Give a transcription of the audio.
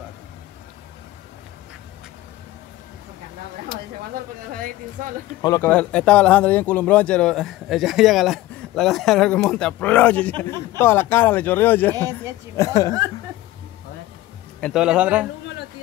Porque andaba bravo, dice, Juan porque no se va a ir de un solo. Solo que estaba la Sandra ahí en Culumbronche, pero ella llega la el monte, toda la cara le chorreó. Sí, es. Entonces la Sandra.